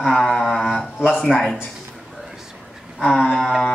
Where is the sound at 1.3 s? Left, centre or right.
Centre.